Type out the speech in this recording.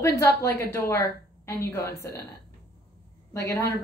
Opens up like a door and you go and sit in it. Like it 100%